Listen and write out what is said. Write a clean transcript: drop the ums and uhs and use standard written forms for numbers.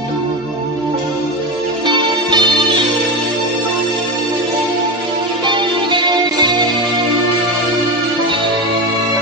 (no speech)